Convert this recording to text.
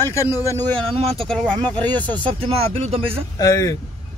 Halkan ogaana weeyaan, anu maanta kale wax ma qariyo, soo sabti maaha bil u dambaysa. Aye.